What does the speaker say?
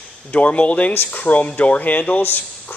Door moldings, chrome door handles,